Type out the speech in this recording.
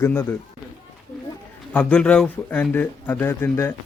നൽകുന്നത്. അബ്ദുൽ റൌഫ് ആൻഡ് അദ്ദേഹത്തിന്റെ.